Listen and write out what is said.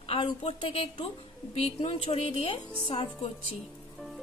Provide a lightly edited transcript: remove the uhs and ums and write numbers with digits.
আর উপর থেকে একটু বিট নুন ছড়িয়ে দিয়ে সার্ভ করছি।